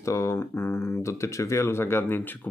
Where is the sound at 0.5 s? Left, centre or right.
Left.